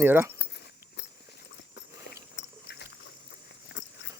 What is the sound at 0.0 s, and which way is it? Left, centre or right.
Speech, centre.